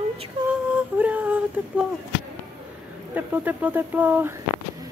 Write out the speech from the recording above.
Sluníčko, hurá, teplo. Teplo, teplo, teplo.